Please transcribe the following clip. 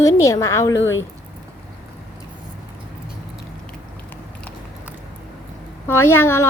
เนี่ยมาเอาเลย พอยังอร่อย